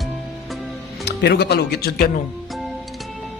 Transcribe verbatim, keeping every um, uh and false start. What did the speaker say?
Pero gapalugit jud ka no.